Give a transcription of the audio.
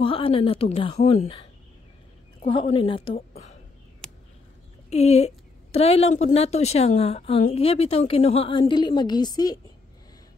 Kuhaan na nato dahon. Kuhaon ni nato. I-try lang pud nato siya nga ang iya bitawng kinuhaan dili magisi.